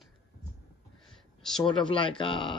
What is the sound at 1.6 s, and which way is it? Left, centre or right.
Speech, centre.